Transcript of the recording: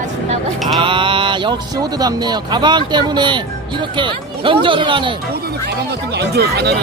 준다고. 아, 역시 호드답네요. 가방 때문에 이렇게 변절을 하는. 호드는 가방 같은 거 안 줘요, 가난해.